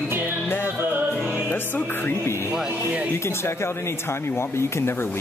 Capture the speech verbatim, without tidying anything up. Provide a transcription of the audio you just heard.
You can never leave. That's so creepy. What? Yeah, you can You can check out any time you want, but you can never leave.